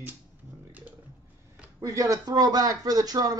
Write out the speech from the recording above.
Them together. We've got a throwback for the Toronto